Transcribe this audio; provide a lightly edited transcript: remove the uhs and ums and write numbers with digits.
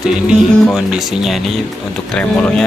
Ini kondisinya, ini untuk tremolonya.